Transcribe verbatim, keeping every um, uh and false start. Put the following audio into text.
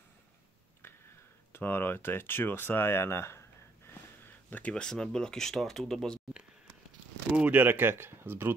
Itt van rajta egy cső a szájánál. De kiveszem ebből a kis tartódobozból. Ú, gyerekek, ez brutál.